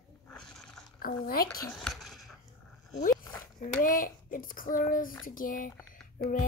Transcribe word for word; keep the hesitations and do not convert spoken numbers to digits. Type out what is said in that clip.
I like it. We red, its color is to get red.